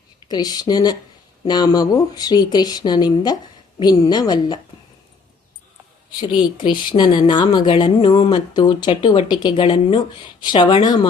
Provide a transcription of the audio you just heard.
ಕೃಷ್ಣನ ನಾಮವು ಶ್ರೀಕೃಷ್ಣನಿಂದ ಭಿನ್ನವಲ್ಲ. ಶ್ರೀಕೃಷ್ಣನ ನಾಮಗಳನ್ನು ಮತ್ತು ಚಟುವಟಿಕೆಗಳನ್ನು ಶ್ರವಣ.